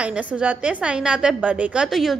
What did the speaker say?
Minus हो जाते हैं, साइन आता है बड़े का, तो ये।